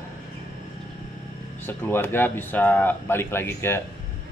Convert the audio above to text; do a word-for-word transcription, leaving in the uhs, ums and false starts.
Sekeluarga bisa balik lagi ke.